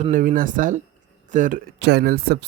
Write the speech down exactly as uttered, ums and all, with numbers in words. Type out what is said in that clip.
नवीन असाल तर channel subscribe.